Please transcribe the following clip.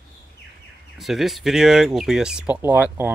So this video will be a spotlight on